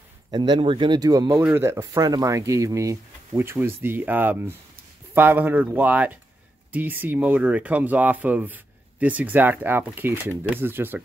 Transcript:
And then we're going to do a motor that a friend of mine gave me, which was the 500 watt DC motor. It comes off of this exact application. This is just a